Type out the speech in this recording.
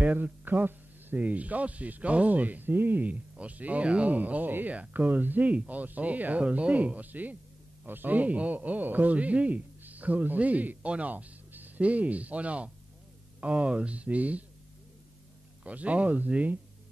Percossi. Scossi, scossi. Oh, sì. Ossia, Sì. ossia. Così. Ossia. Così. Oh, sì. Oh, sì. Sì. Oh, Così. Così. Oh, sì. O no? Sì. O no? Osi. Così. Osi.